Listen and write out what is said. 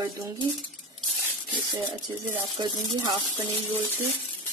कर दूंगी, इसे अच्छे से रैप कर दूंगी हाफ पनीर रोल से।